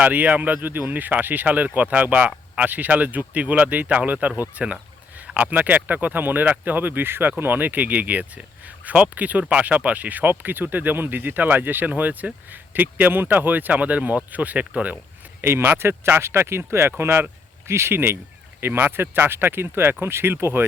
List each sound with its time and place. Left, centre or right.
0.0 s speech: right
4.6 s a sound: right
5.3 s speech: right
15.4 s speech: right